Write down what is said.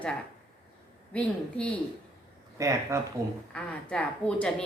จะวิ่งที่ 8ครับผม จะปูจะเน้